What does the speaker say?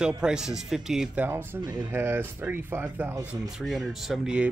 Sale price is $58,000. It has 35,378